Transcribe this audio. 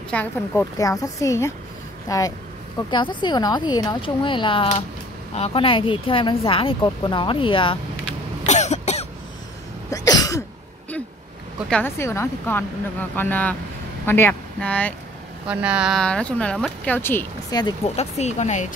Tra cái phần cột kèo sắt xi nhé. Đấy, cột kèo sắt xi của nó thì nói chung ấy là con này thì theo em đánh giá thì cột của nó thì cột kèo sắt xi của nó thì còn đẹp. Đấy. Còn nói chung là nó mất keo chỉ, xe dịch vụ taxi con này.